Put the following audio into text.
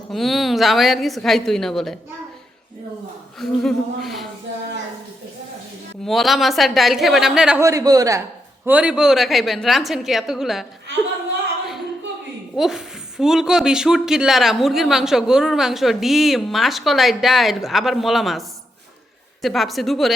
জামাই আর কিছু খাইতই না বলে। মলা মাছ আর ডাইল খাইবেন আপনারা, হরি বউরা, হরি বউরা খাইবেন। রাঁধছেন কি এতগুলা? উফ, ফুলকপি, শুটকিল্লারা, মুরগির মাংস, গরুর মাংস, ডিম, মাসকলাই ডাইল, আবার মলা মাছ। ভাবছে দুপুরে।